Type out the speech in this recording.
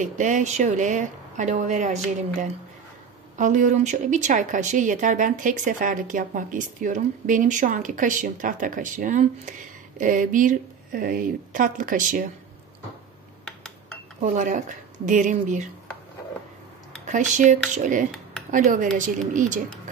Şöyle aloe vera jelimden alıyorum. Şöyle bir çay kaşığı yeter. Ben tek seferlik yapmak istiyorum. Benim şu anki kaşığım, tahta kaşığım bir tatlı kaşığı olarak derin bir kaşık. Şöyle aloe vera jelimi iyice